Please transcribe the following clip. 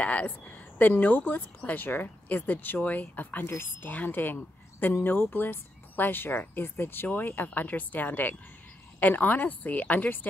Says, the noblest pleasure is the joy of understanding. The noblest pleasure is the joy of understanding. And honestly, understanding.